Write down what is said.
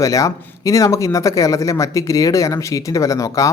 വില. ഇനി നമുക്ക് ഇന്നത്തെ കേരളത്തിലെ മറ്റ് ഗ്രേഡ് ഇനം ഷീറ്റിന്റെ വില നോക്കാം.